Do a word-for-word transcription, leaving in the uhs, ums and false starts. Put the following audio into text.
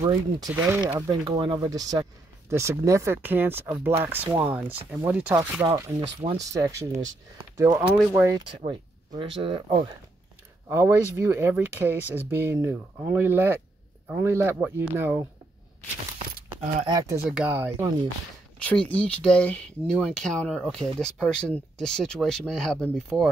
Reading today, I've been going over the sec the significance of black swans, and what he talks about in this one section is the only way to wait, where's it? Oh, always view every case as being new. Only let only let what you know uh, act as a guide on you. Treat each day new encounter. Okay, this person, this situation may have happened before.